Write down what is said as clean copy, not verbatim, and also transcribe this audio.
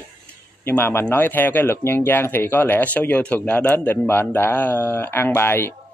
Nhưng mà mình nói theo cái luật nhân gian thì có lẽ số vô thường đã đến, định mệnh đã ăn bài.